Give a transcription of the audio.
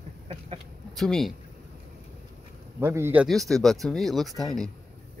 To me. Maybe you got used to it, but to me it looks tiny.